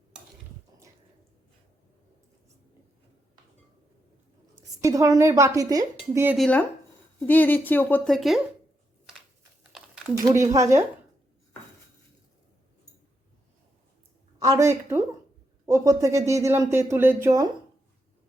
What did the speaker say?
এই ধরনের বাটিতে দিয়ে দিলাম। দিয়ে দিচ্ছি ওপর থেকে ঝুরি ভাজা, আরও একটু ওপর থেকে দিয়ে দিলাম তেঁতুলের জল।